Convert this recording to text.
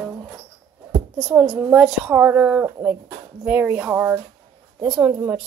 This one's much harder, like very hard. This one's much